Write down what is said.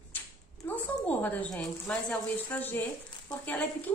Não sou gorda, gente, mas é o extra G, porque ela é pequenininha.